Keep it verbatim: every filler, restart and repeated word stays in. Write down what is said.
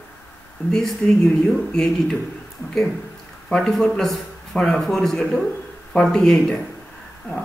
These three give you eighty-two. Okay, forty-four plus four is equal to forty-eight. Uh,